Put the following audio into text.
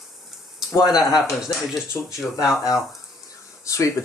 Why that happens, let me just talk to you about our sweet